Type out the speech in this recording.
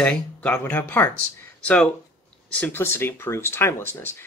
God would have parts. So simplicity proves timelessness.